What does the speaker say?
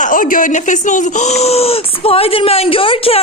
O nefesini olsun. Spider-Man Görkem.